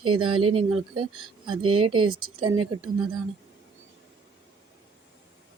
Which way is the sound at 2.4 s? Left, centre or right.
Right.